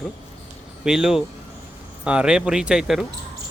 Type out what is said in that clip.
వీళ్ళు రేపు రీచ్ అవుతారు.